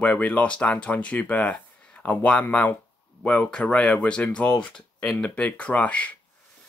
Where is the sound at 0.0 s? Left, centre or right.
Centre.